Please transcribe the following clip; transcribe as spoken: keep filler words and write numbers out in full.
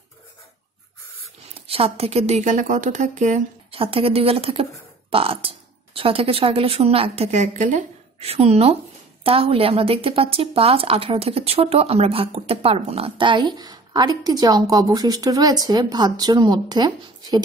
সাত থেকে দুই গেলে কত থাকে? সাত থেকে দুই গেলে থাকে পাঁচ, ছয় থেকে ছয় গেলে শূন্য, এক থেকে এক গেলে শূন্য। তাহলে আমরা দেখতে পাচ্ছি পাঁচ আঠারো থেকে ছোট, আমরা ভাগ করতে পারবো না। তাই আরেকটি যে অঙ্ক অবশিষ্ট রয়েছে ভাজ্যর মধ্যে সেটি।